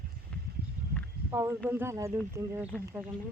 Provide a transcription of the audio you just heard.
पाऊस बंद झाला 2-3 दिवस झाला त्याच्यामुळे.